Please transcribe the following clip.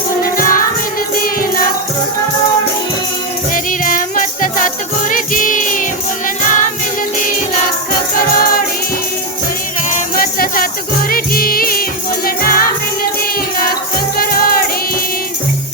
मुल्ल ना मिलदी लक्ख करोड़ी। तेरी रहमत सतगुर जी, मुल्ल ना मिलदी लक्ख करोड़ी। तेरी रहमत सतगुर जी, मुल्ल ना मिलदी लक्ख करोड़ी।